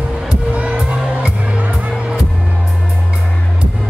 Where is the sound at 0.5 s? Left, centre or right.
Right.